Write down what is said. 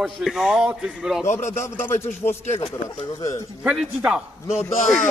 No, ty zmrok. Dobra, dawaj coś włoskiego teraz, tego wiesz. Felicita! No dawaj.